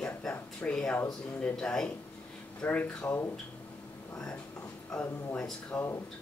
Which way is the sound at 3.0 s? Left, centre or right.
Left.